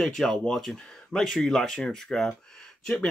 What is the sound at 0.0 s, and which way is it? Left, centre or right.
Speech, centre.